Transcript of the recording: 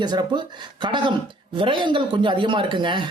சிறப்பு. கடகம் விரயங்கள் கொஞ்சம் அதிகமாக இருக்குங்க.